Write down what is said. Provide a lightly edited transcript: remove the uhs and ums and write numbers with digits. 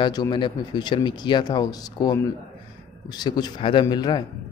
जो मैंने अपने फ्यूचर में किया था उसको हम उससे कुछ फ़ायदा मिल रहा है।